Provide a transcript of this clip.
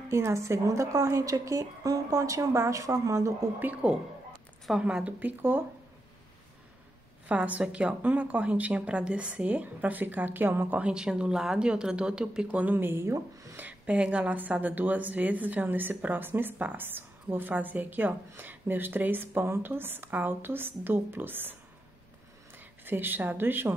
E na segunda corrente aqui, um pontinho baixo formando o picô. Formado o picô, faço aqui, ó, uma correntinha pra descer, pra ficar aqui, ó, uma correntinha do lado e outra do outro e o picô no meio. Pega a laçada duas vezes, venho nesse próximo espaço. Vou fazer aqui, ó, meus 3 pontos altos duplos, fechados juntos.